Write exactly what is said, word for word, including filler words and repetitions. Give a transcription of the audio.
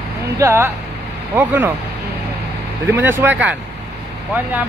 Enggak. Oh, ngono. Jadi menyesuaikan. Pokoknya.